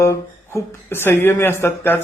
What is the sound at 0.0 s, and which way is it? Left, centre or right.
Speech, left.